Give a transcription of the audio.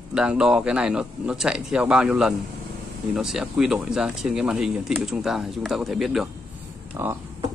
Đang đo cái này nó chạy theo bao nhiêu lần thì nó sẽ quy đổi ra trên cái màn hình hiển thị của chúng ta, thì chúng ta có thể biết được. Đó.